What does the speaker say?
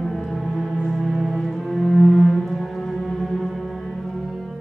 (no speech)